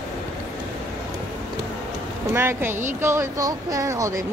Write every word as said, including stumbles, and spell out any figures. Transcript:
American Eagle is open. Oh, they